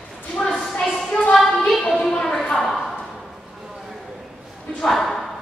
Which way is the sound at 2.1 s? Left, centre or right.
Left.